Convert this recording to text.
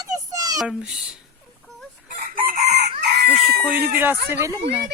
Varmış. Dur şu koyunu biraz sevelim mi?